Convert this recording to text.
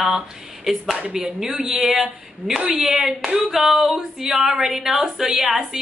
It's about to be a new year, new year, new goals. You already know. So yeah, I see.